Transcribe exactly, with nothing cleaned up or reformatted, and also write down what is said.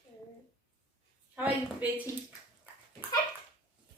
How are you, Betty?